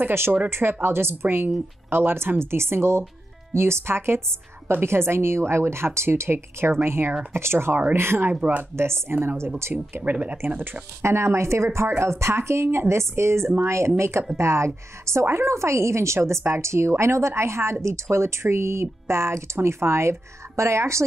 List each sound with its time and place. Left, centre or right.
0.0 s speech: right
8.3 s speech: right
8.7 s speech: right
9.9 s speech: right
10.6 s speech: right
11.1 s a woman's voice: right